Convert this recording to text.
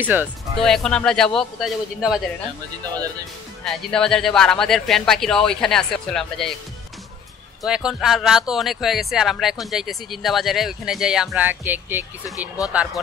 তো এখন আমরা যাব, কোথায় যাবো? জিন্দাবাজারে না? হ্যাঁ, জিন্দাবাজারে যাবো। আর আমাদের ফ্রেন্ড বাকিরাও ওইখানে আছে, চলো আমরা যাই। তো এখন আর রাতও অনেক হয়ে গেছে, আর আমরা এখন যাইতেছি জিন্দাবাজারে। ওইখানে যাই আমরা কেক টেক কিছু কিনবো, তারপর।